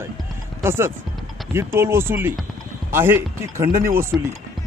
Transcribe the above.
आहे. तसंच ही टोल वसुली आहे की खंडणी वसुली?